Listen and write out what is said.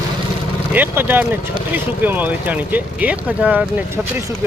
1036 રૂપિયામાં વેચાણી છે. 1036 રૂપિયા.